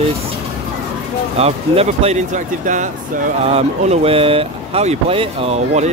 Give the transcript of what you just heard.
I've never played interactive darts, so I'm unaware how you play it or what it